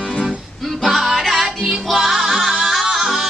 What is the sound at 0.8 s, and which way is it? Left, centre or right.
Music, centre.